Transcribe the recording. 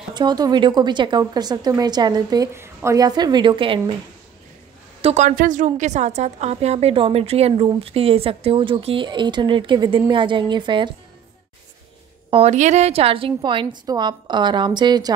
चाहो तो वीडियो को भी चेकआउट कर सकते हो मेरे चैनल पे और या फिर वीडियो के एंड में। तो कॉन्फ्रेंस रूम के साथ साथ आप यहाँ पे dormitory and rooms भी ले सकते हो जो कि 800 के विदिन में आ जाएंगे फेयर। और ये रहे चार्जिंग पॉइंट्स, तो आप आराम से।